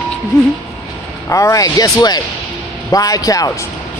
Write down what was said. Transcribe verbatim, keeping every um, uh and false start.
All right, guess what? Buy a couch.